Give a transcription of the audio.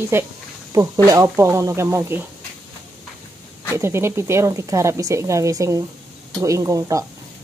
Isik buh golek apa ngono ke mau ki. Iki dadine pitike rong digarap, isik gawe sing nggo ingkung tok.